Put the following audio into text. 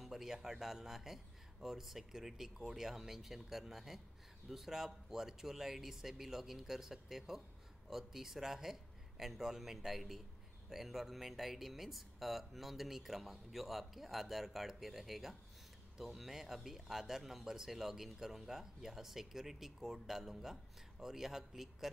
Number यहाँ डालना है और सिक्योरिटी कोड यहाँ मेंशन करना है। दूसरा, आप वर्चुअल आईडी से भी लॉगिन कर सकते हो। और तीसरा है enrolment ID. Enrolment ID means नोंदणी क्रमांक जो आपके आधार कार्ड पे रहेगा। तो मैं अभी आधार नंबर से लॉगिन करूँगा, यहाँ सिक्योरिटी कोड डालूँगा और यहाँ क्लिक कर।